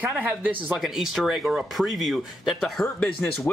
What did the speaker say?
Kind of have this as like an Easter egg or a preview that the Hurt Business will